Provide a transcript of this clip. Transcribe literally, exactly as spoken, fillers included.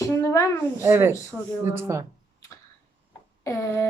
Şimdi ben mi bir soru Evet, soruyorum? lütfen. Ee,